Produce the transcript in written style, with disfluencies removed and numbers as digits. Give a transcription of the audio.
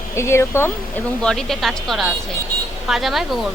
এই যে এরকম, এবং বডিতে কাজ করা আছে, পাজামা এবং।